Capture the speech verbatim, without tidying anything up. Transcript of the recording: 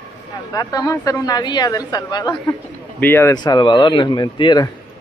Al rato vamos a hacer una Villa del Salvador. Villa del Salvador, no es mentira.